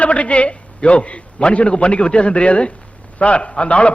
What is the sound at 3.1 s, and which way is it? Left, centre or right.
Speech, left.